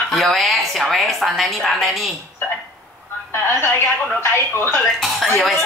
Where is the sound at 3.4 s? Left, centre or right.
Left.